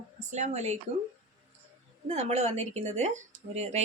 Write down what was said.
അസ്സലാമു അലൈക്കും. ഇന്ന് നമ്മൾ വന്നിരിക്കുന്നത് ഒരു